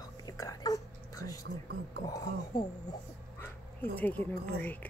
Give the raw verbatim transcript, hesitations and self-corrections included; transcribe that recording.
You got it. Push through. Go, go, go, go, go. Oh, he's taking a break.